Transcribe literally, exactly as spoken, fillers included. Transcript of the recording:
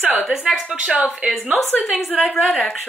So this next bookshelf is mostly things that I've read, actually.